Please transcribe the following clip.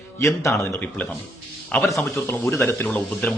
എന്താണ് അതിന്റെ റിപ്ലൈ തന്നത്? അവരെ സംബന്ധിച്ചിടത്തോളം ഒരു തരത്തിലുള്ള ഉപദ്രവം.